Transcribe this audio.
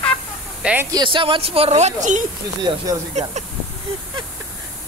Thank you so much for watching. Share, share, share.